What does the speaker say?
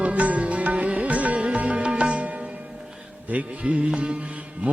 দেখি।